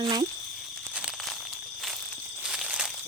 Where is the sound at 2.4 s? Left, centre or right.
Centre.